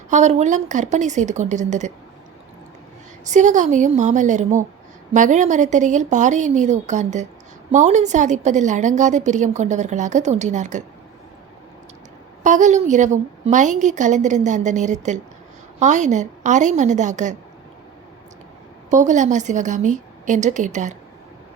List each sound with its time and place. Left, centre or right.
0.1 s a woman's voice: right
3.2 s a woman's voice: right
12.4 s a woman's voice: right
18.9 s a woman's voice: right